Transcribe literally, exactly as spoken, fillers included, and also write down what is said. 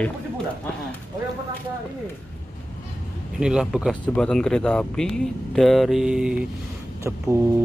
Oh, yang pernah ini. Inilah bekas jembatan kereta api dari Cepu.